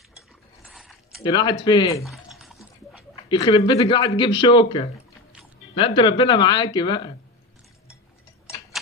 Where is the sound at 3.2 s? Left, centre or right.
Centre.